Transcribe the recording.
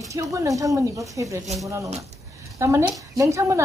थेवबो नोंथांमोननिबो फेभरेट नंगौना नङा? थारमाने नोंथांमोना।